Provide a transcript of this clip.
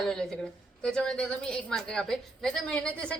घालवलं तिकडे, त्याच्यामुळे त्याचा मी एक मार्क कापेल. नाही तर मेहनतीसाठी.